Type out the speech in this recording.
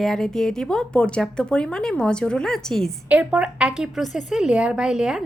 লেয়ারে দিয়ে দিব পর্যাপ্ত পরিমাণে মজরেলা চিজ। এরপর একই প্রসেসে layer by layer.